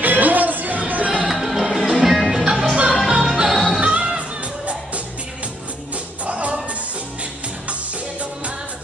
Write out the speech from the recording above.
We want to see everybody. Uh-oh.